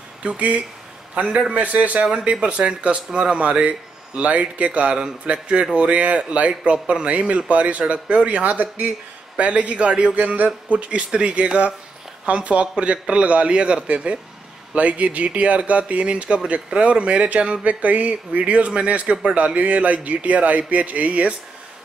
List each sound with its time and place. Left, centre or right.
0.2 s a man's voice: right
2.0 s a man's voice: right
3.3 s speech: right
9.4 s speech: right
10.1 s a man's voice: right